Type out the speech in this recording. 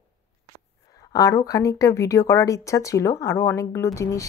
আরও খানিকটা ভিডিও করার ইচ্ছা ছিল, আরও অনেকগুলো জিনিস।